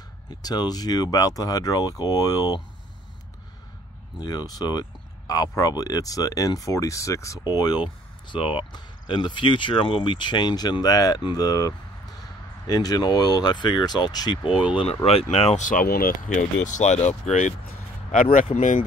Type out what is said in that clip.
It tells you about the hydraulic oil. You know, so it's a N46 oil. So in the future, I'm going to be changing that and the engine oil. I figure it's all cheap oil in it right now, so I want to, you know, do a slight upgrade. I'd recommend